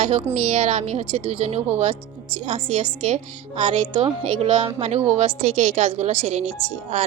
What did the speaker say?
যাই হোক, মেয়ে আর আমি হচ্ছে দুজনে উপবাস আছি আজকে। আর এই তো এগুলো মানে উপবাস থেকে এই কাজগুলো সেরে নিচ্ছি। আর